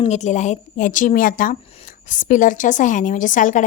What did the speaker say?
घेतलेला आहे. याची मी आता स्पिलरच्या सहाय्याने म्हणजे साल काढायची.